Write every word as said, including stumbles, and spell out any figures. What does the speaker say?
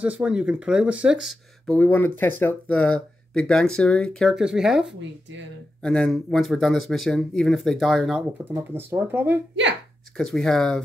This one you can play with six, but we want to test out the Big Bang Theory characters we have. We did. And then once we're done this mission, even if they die or not, we'll put them up in the store probably. Yeah. Because we have.